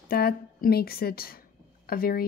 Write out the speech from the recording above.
That makes it a very